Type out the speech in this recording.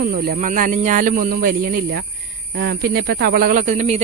ഒന്നുമില്ല, നനഞ്ഞാലും ഒന്നും വലിയണില്ല. പിന്നെ ഇപ്പൊ തവളകളൊക്കെ ഇതിന്റെ മീതെ.